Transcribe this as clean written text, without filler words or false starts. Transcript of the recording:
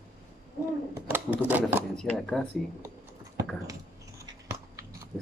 Los puntos de referencia de acá, sí, acá.